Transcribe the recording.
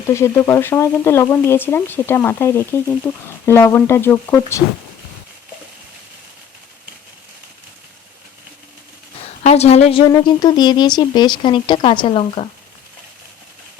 তো সেদ্ধ করার সময় কিন্তু লবণ দিয়েছিলাম, সেটা মাথায় রেখেই কিন্তু লবণটা যোগ করছি। আর ঝালের জন্য কিন্তু দিয়ে দিয়েছি বেশ খানিকটা কাঁচা লঙ্কা।